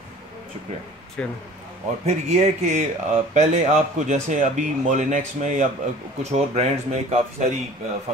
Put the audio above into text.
शुक्रिया। चलो। और फिर ये है कि पहले आपको जैसे अभी मोलिनेक्स में या कुछ और ब्रांड्स में काफ़ी सारी।